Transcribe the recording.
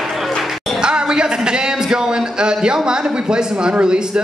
All right, we got some jams going. Do y'all mind if we play some unreleased stuff?